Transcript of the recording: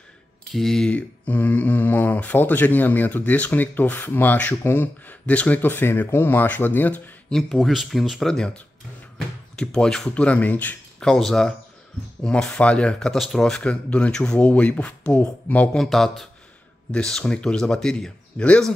Que uma falta de alinhamento desse conector macho com desse conector fêmea com o macho lá dentro empurre os pinos para dentro, o que pode futuramente causar uma falha catastrófica durante o voo aí por mau contato desses conectores da bateria, beleza?